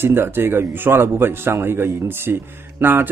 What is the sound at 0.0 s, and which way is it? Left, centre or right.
Speech, right.